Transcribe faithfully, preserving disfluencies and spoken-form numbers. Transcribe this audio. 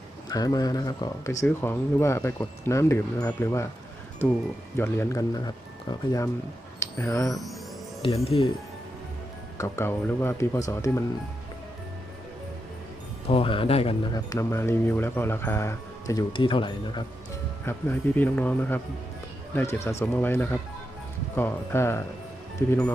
หามานะครับ ก็ไปซื้อของหรือว่าไปกดน้ำดื่มนะครับ หรือว่าตู้หยอดเหรียญกันนะครับ ก็พยายามไปหา เหรียญที่ เก่าๆหรือว่าปีพศที่มัน พอหาได้กันนะครับนำมารีวิวแล้วก็ราคาจะอยู่ที่เท่าไหร่นะครับ ครับเพื่อให้พี่ๆน้องๆนะครับ ได้เก็บสะสมเอาไว้นะครับ ก็ถ้าพี่ๆน้องๆ